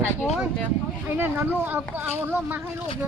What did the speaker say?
โอ้ยไอ้นั่นเอาลูกเอาร่มมาให้ลูกเลย